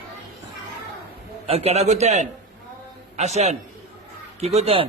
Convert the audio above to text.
কেডা কইতেন? আসেন, কি কইতেন?